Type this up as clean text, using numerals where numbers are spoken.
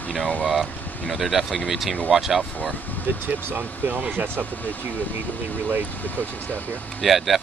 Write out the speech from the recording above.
They're definitely going to be a team to watch out for. The tips on film, is that something that you immediately relate to the coaching staff here? Yeah, definitely.